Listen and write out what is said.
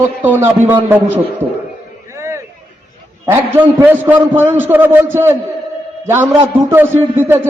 সত্য না বিমানবাবু সত্য? একজন প্রেস কনফারেন্স করে বলছেন যে আমরা দুটো সিট দিতে।